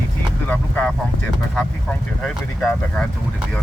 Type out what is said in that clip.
ที่คือลำลูกกาคลอง7นะครับ ที่คลอง7ให้บริการแต่งานจูนอย่างเดียว